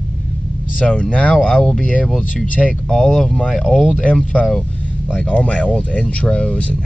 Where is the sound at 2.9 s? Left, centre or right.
Left.